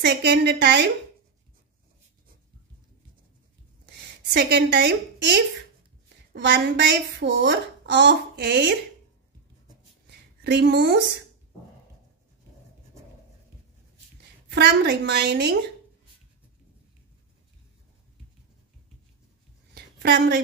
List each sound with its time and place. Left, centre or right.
0.0 s a woman's voice: right
4.3 s a woman's voice: right
10.4 s a woman's voice: right
14.5 s a woman's voice: right
19.7 s a sound: right